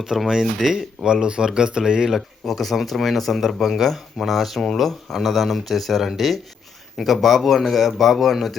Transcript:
సంవత్సరం అయింది వాళ్ళు స్వర్గస్థులయ్యి. ఒక సంవత్సరమైన సందర్భంగా మన ఆశ్రమంలో అన్నదానం చేశారండి. ఇంకా బాబు అన్న.